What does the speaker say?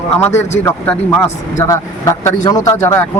আমাদের যে ডক্টরি মাস, যারা ডাক্তারি জনতা, যারা এখন।